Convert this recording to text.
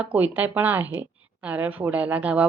कोयता पण आहे नारळ फोडायला. गावा.